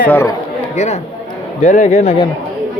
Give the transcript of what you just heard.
Sir. Gena. Dere, gena, gena.